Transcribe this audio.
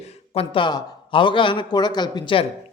కొంత అవగాహన కూడా కల్పించారు.